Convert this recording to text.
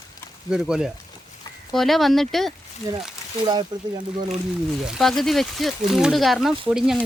ഇതൊരു കൊലയാണ്. കൊല വന്നിട്ട് ഇങ്ങനെ ചൂടായപ്പോഴത്തേക്ക് രണ്ടു പോലെ ഒടിഞ്ഞു വീഴുകയാണ്. പകുതി വെച്ച് ചൂട് കാരണം ഒടിഞ്ഞങ്ങ്.